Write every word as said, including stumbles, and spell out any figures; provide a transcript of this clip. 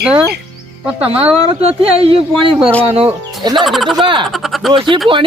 છે, પણ તમારો વારો ચોથી આવી ગયું પાણી ભરવાનો. એટલે જીતુભા, ડોશી પાણી.